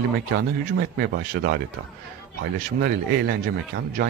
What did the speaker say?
Mekana hücum etmeye başladı adeta. Paylaşımlar ile eğlence mekanı can.